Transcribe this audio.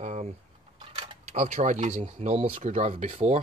I've tried using normal screwdriver before.